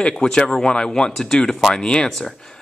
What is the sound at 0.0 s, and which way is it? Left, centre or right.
Speech, centre.